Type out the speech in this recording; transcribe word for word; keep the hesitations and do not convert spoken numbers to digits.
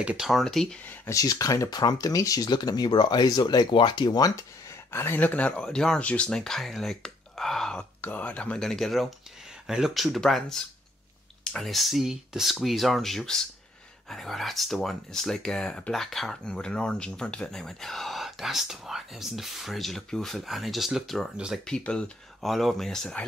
Eternity, and she's kind of prompting me. She's looking at me with her eyes out like, what do you want? And I'm looking at the orange juice and I'm kind of like, oh God, how am I going to get it out? And I look through the brands and I see the squeeze orange juice. And I go, that's the one. It's like a, a black carton with an orange in front of it. And I went, oh, that's the one. It was in the fridge. It looked beautiful. And I just looked at her and there's like people all over me. And I said, I